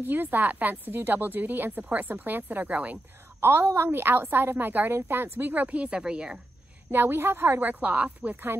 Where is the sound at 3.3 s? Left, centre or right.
Right; by 6.4 s centre.